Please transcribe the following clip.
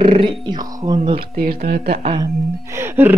Ri ihonur tertata an.